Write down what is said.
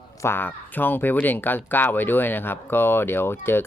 ฝากช่องเพชรเด่น99 ไว้ด้วยนะครับ ก็เดี๋ยวเจอ